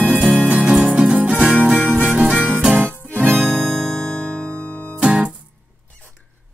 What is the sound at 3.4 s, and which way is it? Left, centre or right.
Music, centre.